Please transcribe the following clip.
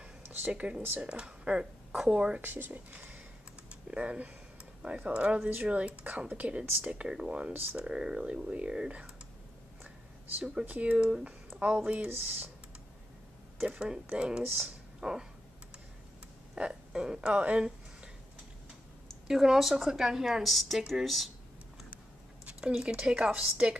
Stickered instead of, or core, excuse me. And then I color all these really complicated stickered ones that are really weird. Super cute. All these different things. Oh, that thing. Oh, and you can also click down here on stickers, and you can take off stickers.